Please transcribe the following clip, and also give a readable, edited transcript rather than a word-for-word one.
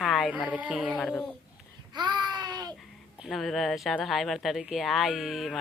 Hi ಮಾಡ್ಬೇಕು, ಹಿಂಗೆ ಮಾಡಬೇಕು. ನಮ್ಮ ಶಾದ ಹಾಯ್ ಮಾಡ್ತಾರೆ, ಹಾಯ್.